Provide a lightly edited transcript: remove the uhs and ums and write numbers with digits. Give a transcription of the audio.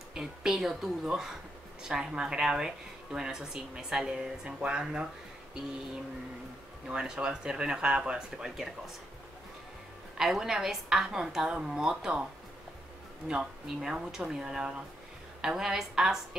El pelotudo ya es más grave. Y bueno, eso sí, me sale de vez en cuando. Y bueno, yo cuando estoy re enojada puedo decir cualquier cosa. ¿Alguna vez has montado en moto? No, ni me da mucho miedo, la verdad. ¿Alguna vez has